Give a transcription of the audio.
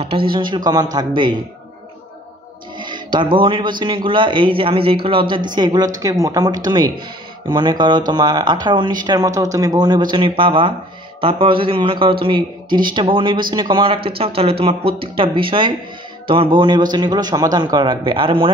7টা সৃজনশীল কমান থাকবেই। তার বহু নির্বাচনীগুলো এই যে আমি যেগুলো অধ্যায় দিচ্ছি এগুলো থেকে মোটামুটি তুমি মনে করো তোমার 18-19টার মতো তুমি বহু নির্বাচনী পাবা। তারপর যদি মনে করো তুমি 30টা বহু নির্বাচনী কমান রাখতে চাও, তাহলে তোমার প্রত্যেকটা বিষয়ে তোমার বহু নির্বাচনীগুলো সমাধান করা রাখবে। আর মনে